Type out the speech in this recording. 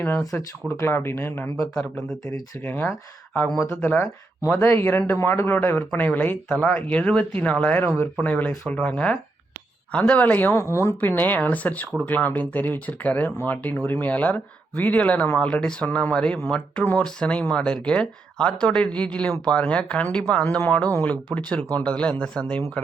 அனுசரித்து கொடுக்கலாம் அப்படின்னு நண்பர் தரப்புலேருந்து தெரிவிச்சிருக்காங்க. ஆக மொத்தத்தில் மொதல் இரண்டு மாடுகளோட விற்பனை விலை தலா 74,000 விற்பனை விலை சொல்கிறாங்க. அந்த விலையும் முன்பின்னே அனுசரித்து கொடுக்கலாம் அப்படின்னு தெரிவிச்சிருக்காரு மாட்டின் உரிமையாளர். வீடியோவில் நம்ம ஆல்ரெடி சொன்ன மாதிரி மற்றுமோர் சினை மாடு இருக்குது. அதோடைய டீட்டெயிலையும் பாருங்கள். கண்டிப்பாக அந்த மாடும் உங்களுக்கு பிடிச்சிருக்குன்றதில் எந்த சந்தேகமும் கிடையாது.